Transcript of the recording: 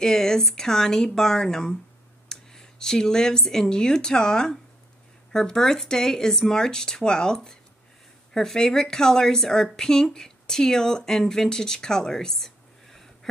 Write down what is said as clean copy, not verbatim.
Is Connie Barnum. She lives in Utah. Her birthday is March 12th. Her favorite colors are pink, teal, and vintage colors.